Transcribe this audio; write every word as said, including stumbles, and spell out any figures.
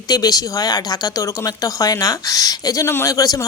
বেশি হয়, আর ঢাকা তো ওরকম একটা হয় না। এই জন্য মনে করেছি।